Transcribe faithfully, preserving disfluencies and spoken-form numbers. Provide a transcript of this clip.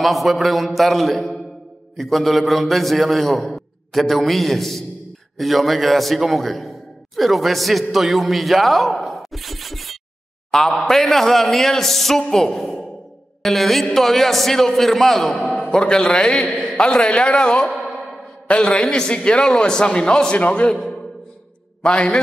Más fue preguntarle. Y cuando le pregunté, enseguida me dijo, que te humilles. Y yo me quedé así como que, pero ve si estoy humillado. Apenas Daniel supo, el edicto había sido firmado, porque el rey, al rey le agradó. El rey ni siquiera lo examinó, sino que, imagínense.